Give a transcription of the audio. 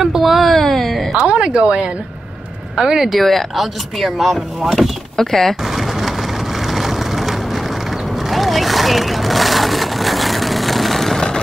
Blunt. I want to go in. I'm gonna do it. I'll just be your mom and watch. Okay. I don't like skating on the